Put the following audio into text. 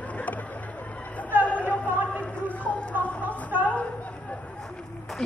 Though you'll find me through Schotsman.